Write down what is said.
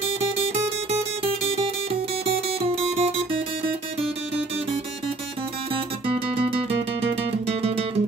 (no speech)